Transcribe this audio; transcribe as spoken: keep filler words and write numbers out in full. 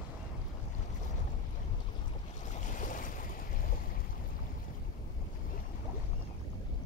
(no speech)